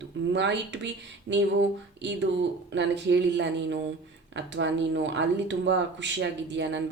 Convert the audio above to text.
Might be ನೀವು ಇದು ನನಗೆ ಹೇಳಿಲ್ಲ ನೀನು, ಅಥವಾ ನೀನು ಅಲ್ಲಿ ತುಂಬ ಖುಷಿಯಾಗಿದೆಯಾ, ನನ್ನ.